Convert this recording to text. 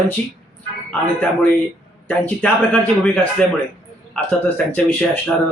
आणि त्यामुळे त्यांची त्या प्रकारची भूमिका असल्यामुळे अर्थातच त्यांच्याविषयी असणारं.